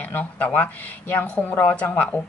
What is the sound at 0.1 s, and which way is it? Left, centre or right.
A woman's voice, left.